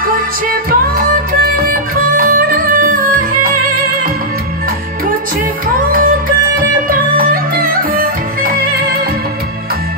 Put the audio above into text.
कुछ पाकर खोना है, कुछ खोकर पाना है।